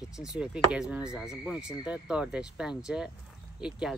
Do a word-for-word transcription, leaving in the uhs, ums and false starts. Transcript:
İçin sürekli gezmemiz lazım. Bunun için de DoorDash bence ilk geldiğimizde.